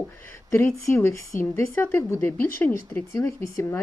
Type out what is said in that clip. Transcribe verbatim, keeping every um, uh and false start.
три цілих сім десятих буде більше, ніж три цілих вісімнадцять.